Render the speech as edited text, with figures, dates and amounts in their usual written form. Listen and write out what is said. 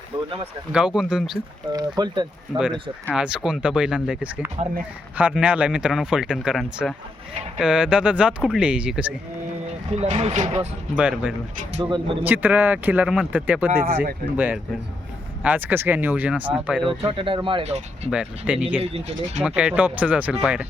भाऊ नमस्कार. गाव कोणतं तुमचं? फलटण. बरं, आज कोणता बैल आणलाय, कसं काय? हरणे. हरण्या आलाय मित्रांनो फलटणकरांचा. दादा, जात कुठली आहे हिची, कसं काय? खिल्लार म्हैसूर क्रॉस. बरं बरं बरं दोघलमध्ये. चित्रा खिलार म्हणतात त्या पद्धतीचे. बरं बरं आज कसं काय नियोजन असणार पायरा? छोटा ड्रायव्हर माळेगाव. बरं, त्यांनी केलं. नियोजन केले. मग काय टॉपचंच असेल पायरा.